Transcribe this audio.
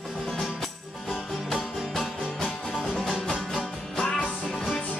I said, put